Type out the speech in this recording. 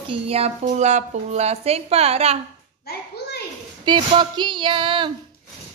Pipoquinha, pula, pula sem parar. Vai, pula aí. Pipoquinha.